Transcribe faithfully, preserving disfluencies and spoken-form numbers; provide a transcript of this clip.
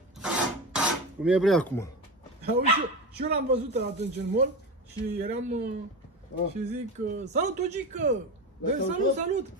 Cum e bre acum? Auzi, și eu, și eu l-am văzut atunci în mall și eram uh, Ah. și zic, uh, salut, Ogică! De salut, salut!